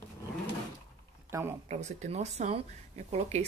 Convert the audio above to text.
Então, ó, pra você ter noção, eu coloquei